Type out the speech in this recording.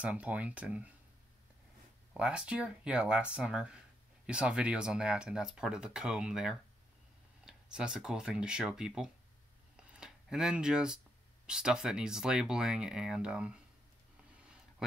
Some point, and last year? Yeah, last summer. You saw videos on that, and that's part of the comb there. So that's a cool thing to show people. And then just stuff that needs labeling and